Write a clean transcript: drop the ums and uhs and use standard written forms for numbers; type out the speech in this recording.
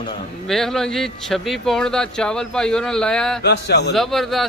ویکھ لو جی، 26 پاؤنڈ دا چاول بھائی ہوراں لایا۔ بیسٹ چاول۔ زبردست۔